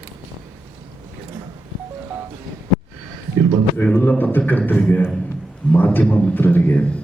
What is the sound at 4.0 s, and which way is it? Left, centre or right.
A man's voice, left.